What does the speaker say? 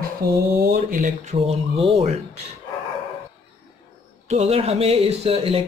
4 electron volt. तो अगर हमें इस